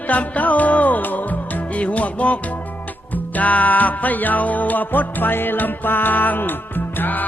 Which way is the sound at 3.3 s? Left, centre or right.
Left.